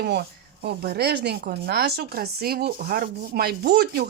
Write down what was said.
Обережненько нашу красиву майбутню.